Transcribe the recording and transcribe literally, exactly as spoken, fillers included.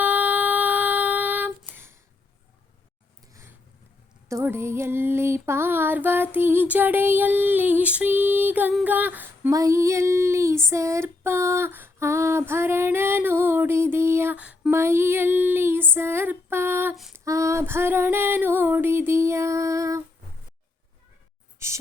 ತೊಡೆಯಲ್ಲಿ ಪಾರ್ವತಿ, ಜಡೆಯಲ್ಲಿ ಶ್ರೀಗಂಗಾ, ಮೈಯಲ್ಲಿ ಸರ್ಪ ಆಭರಣ ನೋಡಿದೆಯ, ಮೈಯಲ್ಲಿ ಸರ್ಪ ಆಭರಣ ನೋಡಿದೆಯಾ.